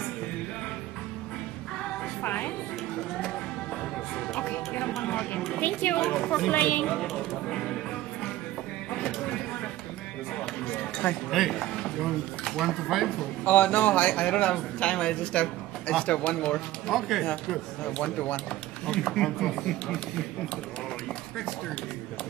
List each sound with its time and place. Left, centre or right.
2.2 s music: left
4.4 s music: left
5.6 s a woman's voice: left
6.0 s speech: centre
6.5 s a woman's voice: left
7.0 s a sound: centre
8.9 s a sound: centre
10.7 s a sound: left
11.2 s speech: centre
13.5 s a man's voice: left
18.9 s speech: centre